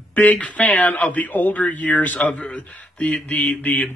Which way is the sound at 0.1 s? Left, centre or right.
Left.